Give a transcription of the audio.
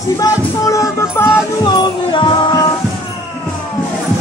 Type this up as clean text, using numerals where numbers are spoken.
Si Macron le veut pas, nous on est là.